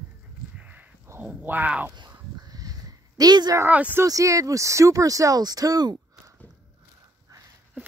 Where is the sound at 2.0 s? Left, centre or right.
Right.